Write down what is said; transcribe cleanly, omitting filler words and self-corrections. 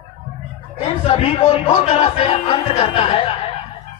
इन सभी को दो तरह से अंत करता है।